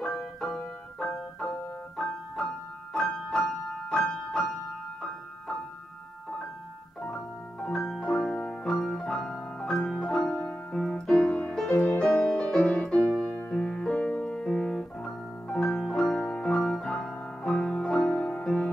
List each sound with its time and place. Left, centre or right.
0.0 s music: centre
7.0 s music: centre
13.3 s music: left
13.6 s music: centre
16.0 s piano: centre
17.4 s music: centre